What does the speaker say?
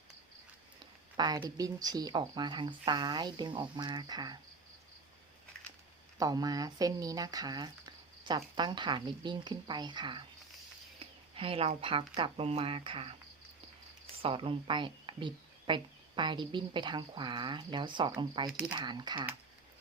ปลายริบบิ้นชี้ออกมาทางซ้ายดึงออกมาค่ะ ต่อมาเส้นนี้นะคะ จับตั้งฐานริบบิ้นขึ้นไปค่ะ ให้เราพับกลับลงมาค่ะ สอดลงไปบิดไปปลายริบบิ้นไปทางขวา แล้วสอดลงไปที่ฐานค่ะ